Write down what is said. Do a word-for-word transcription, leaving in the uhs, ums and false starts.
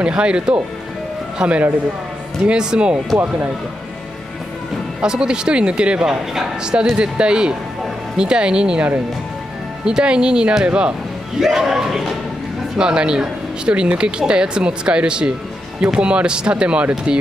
に入るとはめられる。ディフェンスも怖くないと。あそこでひとり抜ければ下で絶対に対にになるんよ。に対にになればまあ何、ひとり抜けきったやつも使えるし、横もあるし縦もあるっていう。